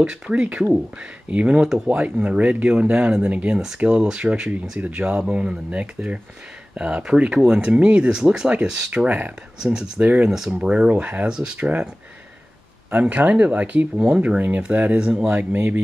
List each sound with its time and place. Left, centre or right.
0.0 s speech: centre
9.0 s speech: right
9.6 s speech: centre
12.9 s speech: right
13.9 s speech: centre
14.2 s speech: right
15.3 s speech: right